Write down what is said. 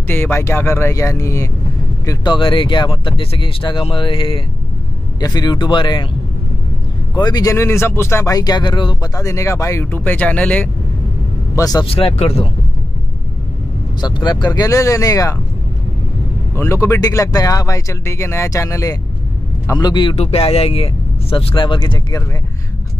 हैं भाई क्या कर रहा है क्या नहीं है, टिकटॉकर है क्या, मतलब जैसे कि इंस्टाग्रामर है या फिर यूट्यूबर है, कोई भी जेन्युइन इंसान पूछता है भाई क्या कर रहे हो, तो बता देने का भाई यूट्यूब पे चैनल है, बस सब्सक्राइब कर दो, सब्सक्राइब करके ले लेने का। उन लोग को भी ठीक लगता है, हाँ भाई चल ठीक है नया चैनल है, हम लोग भी यूट्यूब पे आ जाएंगे सब्सक्राइबर के चक्कर में।